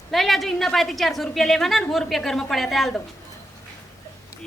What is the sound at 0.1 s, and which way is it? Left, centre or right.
A woman's voice, centre.